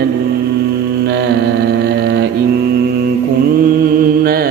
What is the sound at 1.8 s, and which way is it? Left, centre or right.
Mantra, right.